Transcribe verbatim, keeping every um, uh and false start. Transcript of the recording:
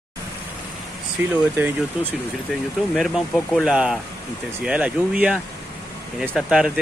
Siloé T V en YouTube, Siloé T V en YouTube. Merma un poco la intensidad de la lluvia en esta tarde.